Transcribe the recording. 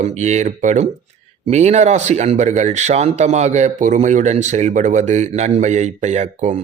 ஏற்படும். மீனராசி அன்பர்கள் சாந்தமாக பொறுமையுடன் செயல்படுவது நன்மையை பயக்கும்.